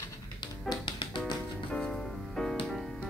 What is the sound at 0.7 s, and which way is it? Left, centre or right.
Music, left.